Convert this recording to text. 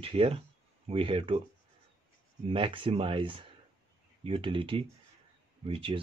Here we have to maximize utility, which is